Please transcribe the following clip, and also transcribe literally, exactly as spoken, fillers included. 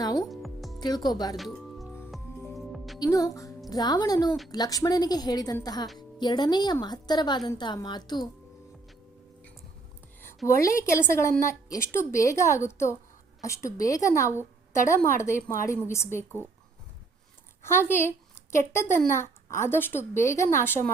ನಾವು ತಿಳ್ಕೋಬಾರ್ದು. ಇನ್ನು ರಾವಣನು ಲಕ್ಷ್ಮಣನಿಗೆ ಹೇಳಿದಂತಹ ಎರಡನೆಯ ಮಹತ್ತರವಾದಂತಹ ಮಾತು, ಒಳ್ಳೆಯ ಕೆಲಸಗಳನ್ನು ಎಷ್ಟು ಬೇಗ ಆಗುತ್ತೋ ಅಷ್ಟು ಬೇಗ ನಾವು ತಡ ಮಾಡದೆ ಮಾಡಿ ಮುಗಿಸಬೇಕು. ಹಾಗೆ ಕೆಟ್ಟದ್ದನ್ನು ಆದಷ್ಟು ಬೇಗ ನಾಶ.